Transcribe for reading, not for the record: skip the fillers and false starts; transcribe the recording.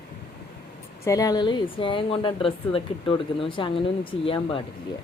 ചില ആളുകൾ സ്നേഹം കൊണ്ടാണ് ഡ്രസ്സ് ഇതൊക്കെ ഇട്ട് കൊടുക്കുന്നത്. പക്ഷെ അങ്ങനെയൊന്നും ചെയ്യാൻ പാടില്ല.